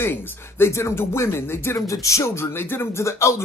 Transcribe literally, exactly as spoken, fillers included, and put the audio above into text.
Things. They did them to women. They did them to children. They did them to the elderly.